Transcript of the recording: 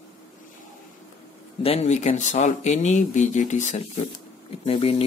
Then we can solve any BJT circuit. It may be